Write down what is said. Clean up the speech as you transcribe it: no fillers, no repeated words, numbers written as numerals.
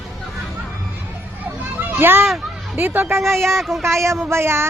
Ya, dito ka nga ya, kung kaya mo ba ya?